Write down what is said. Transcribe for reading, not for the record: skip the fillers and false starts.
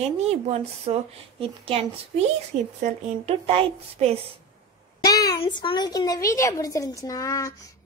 Any bone so it can squeeze itself into tight space. Friends, உங்களுக்கு இந்த video பிடிச்சிருந்துச்சுன்னா.